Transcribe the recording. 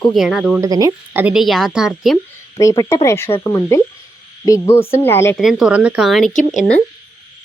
അതുകൊണ്ട് തന്നെ അതിന്റെ യാഥാർത്ഥ്യം പ്രിയപ്പെട്ട പ്രേക്ഷകർക്ക് മുൻപിൽ ബിഗ് ബോസും ലാലേട്ടനും തുറന്ന് കാണിക്കും എന്ന്.